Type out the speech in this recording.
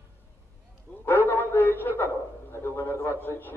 Гол команды Чертанова. Забил номер 24.